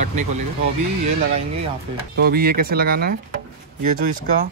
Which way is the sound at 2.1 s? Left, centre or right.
Right.